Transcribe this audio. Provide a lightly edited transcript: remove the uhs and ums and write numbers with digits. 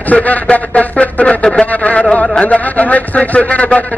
Forget about the serpent at the bottom, and the honey makes him forget about the